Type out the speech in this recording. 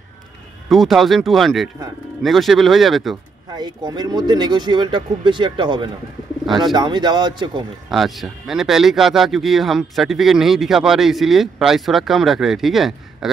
2200। হ্যাঁ। নেগোশিয়েবল হয়ে যাবে তো? হ্যাঁ, এই কমের মধ্যে নেগোশিয়েবলটা খুব বেশি একটা হবে না, কেননা দামই দেওয়া হচ্ছে কমে। अच्छा, मैंने पहले ही कहा था क्योंकि हम सर्टिफिकेट नहीं दिखा पा रहे इसीलिए प्राइस थोड़ा कम रख रहे हैं, ठीक है। अगर।